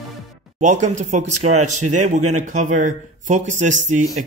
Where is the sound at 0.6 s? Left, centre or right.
Right.